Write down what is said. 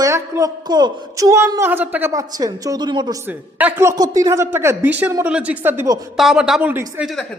1,54,000 টাকা পাচ্ছেন চৌধুরী মোটরসে। 1,03,000 টাকায় 20-এর মডেলের জিক্সার দিব, তা আবার ডাবল ডিস্ক। এই যে দেখেন।